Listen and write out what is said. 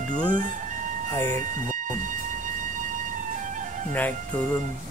Dua, air naik turun.